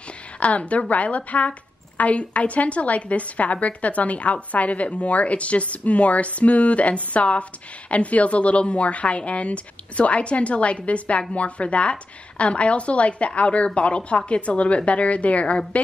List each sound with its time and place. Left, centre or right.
0.4 s a woman's voice: left